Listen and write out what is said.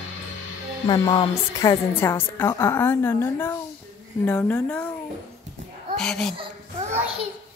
My mom's cousin's house. Oh, no, no, no. No, no, no. Bevin.